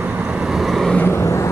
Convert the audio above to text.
(no speech)